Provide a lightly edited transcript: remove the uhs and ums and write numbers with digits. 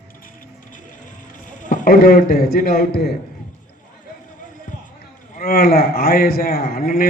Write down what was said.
Out out Seenu out. பரவாயில்ல, ஆயேசன் அண்ணனே.